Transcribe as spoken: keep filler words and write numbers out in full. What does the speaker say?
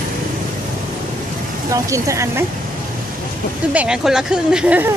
ลองกินสักอันไหมคือแบ่งกันคนละครึ่ง